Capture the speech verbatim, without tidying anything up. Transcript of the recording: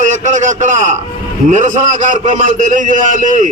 ఎక్కడికక్కడ నిరసన కార్యక్రమాలు తెలియజేయాలి.